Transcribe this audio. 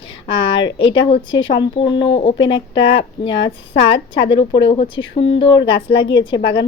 আর এটা হচ্ছে সম্পূর্ণ ওপেন একটা ছাদ, ছাদের উপরেও হচ্ছে সুন্দর গাছ লাগিয়েছে, বাগান।